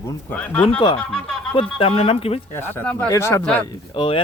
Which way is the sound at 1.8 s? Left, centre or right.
Left.